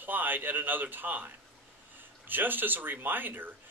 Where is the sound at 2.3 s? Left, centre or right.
Right.